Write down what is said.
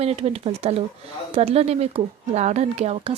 ఫలితాలు త్వరలోనే మీకు రావడానికి అవకాశం.